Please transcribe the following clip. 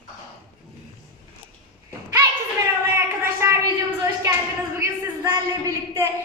Herkese merhabalar arkadaşlar. Videomuza hoş geldiniz. Bugün sizlerle birlikte.